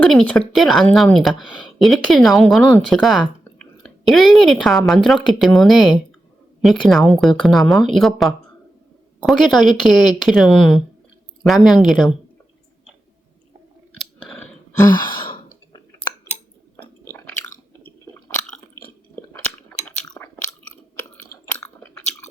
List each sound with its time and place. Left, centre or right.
0.1 s speech: centre
3.6 s a sound: centre
4.9 s speech: centre
14.3 s a sound: centre
14.9 s sigh: left
17.8 s chewing: centre
21.5 s chewing: centre